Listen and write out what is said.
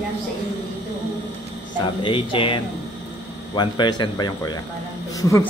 Sub-agent. 1% ba yung kuya?